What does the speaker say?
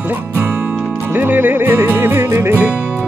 Le le le le le le le le le.